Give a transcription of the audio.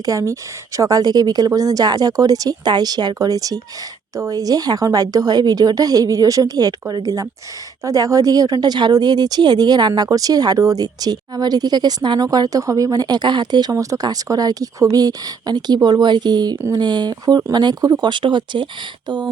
আমি সকাল থেকে বিকেল পর্যন্ত যা যা করেছি তাই শেয়ার করেছি। তো এই যে এখন বাধ্য হয়ে ভিডিওটা এই ভিডিওর সঙ্গে এড করে দিলাম। তো দেখো এদিকে উঠানটা ঝাড়ু দিয়ে দিচ্ছি, এদিকে রান্না করছি, ঝাড়ুও দিচ্ছি। আবার ঋতিকাকে স্নানও করাতে হবে, মানে একা হাতে সমস্ত কাজ করা আর কি খুবই মানে কি বলবো আর কি, মানে খুবই কষ্ট হচ্ছে। তো।